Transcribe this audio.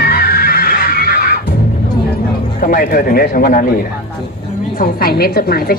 ทำไมเธอถึงเรียกฉันว่านาลีล่ะ สงสัยในจดหมายจะ